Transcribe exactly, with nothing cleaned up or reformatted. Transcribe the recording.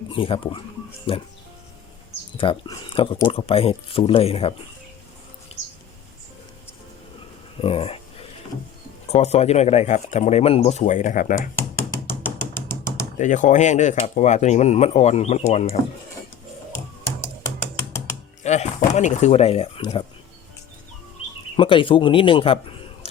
นี่ครับผมนั่น ครับแล้วก็กดเข้าไปให้สุดเลยนะครับ เออ คอซอยจะหน่อยก็ได้ครับแต่โมเดมันบ่สวยนะครับนะ แต่จะคอแห้งเด้อครับเพราะว่าตัวนี้มันมันอ่อนมันอ่อนครับ อ่ะประมาณนี้ก็ถือว่าได้แล้วนะครับ มันก็สูงขึ้นนิดนึงครับ